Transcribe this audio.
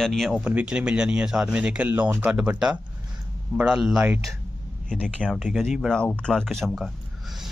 जानी है, open picture मिल जानी है। साथ में देखें लॉन का दुपट्टा बड़ा लाइट, ये देखिए आप, ठीक है जी, बड़ा आउट क्लास किस्म का।